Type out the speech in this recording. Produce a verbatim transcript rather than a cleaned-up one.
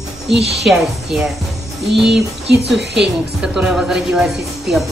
И счастье, и птицу Феникс, которая возродилась из пепла.